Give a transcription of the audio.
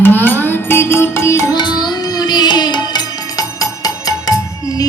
হাত দুটি ধরে।